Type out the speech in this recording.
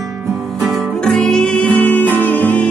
Río.